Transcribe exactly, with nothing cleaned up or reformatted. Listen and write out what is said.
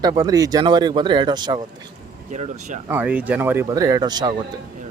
ಬಂದರೆ ಈ ಜನವರಿಗೆ ಬಂದರೆ ಎರಡು ವರ್ಷ ಆಗುತ್ತೆ. ಎರಡು ವರ್ಷ. ಹಾಂ, ಈ ಜನವರಿ ಬಂದರೆ ಎರಡು ವರ್ಷ ಆಗುತ್ತೆ.